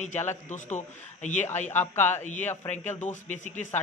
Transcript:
चालक दोस्तों ये आपका ये फ्रेंकेल दोष बेसिकली।